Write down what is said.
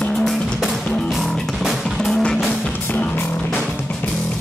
(no speech)